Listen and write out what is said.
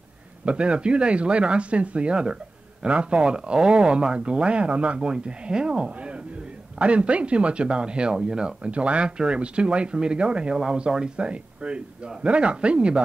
But then a few days later, I sensed the other. And I thought, oh, am I glad I'm not going to hell. I didn't think too much about hell, you know, until after it was too late for me to go to hell. I was already saved. Praise God. Then I got thinking about